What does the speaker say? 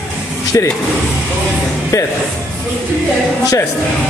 4, 5, 6.